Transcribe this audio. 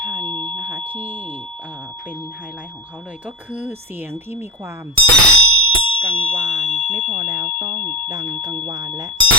คัญนะคะที่เป็นไฮไลท์ของเขาเลยก็คือเสียงที่มีความ กังวานไม่พอแล้วต้องดังกังวานและ